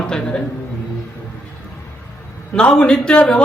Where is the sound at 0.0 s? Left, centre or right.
Centre.